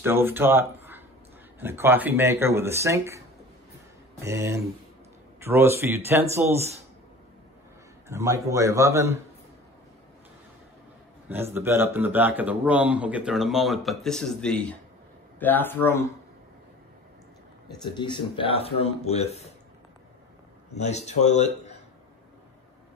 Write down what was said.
Stovetop and a coffee maker with a sink and drawers for utensils and a microwave oven. And that's the bed up in the back of the room. We'll get there in a moment, but this is the bathroom. It's a decent bathroom with a nice toilet.